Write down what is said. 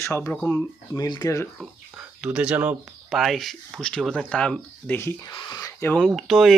সব রকম মিল্কের দুধে যেন পায় পুষ্টি উপাদান তা দেখি। এবং উক্ত।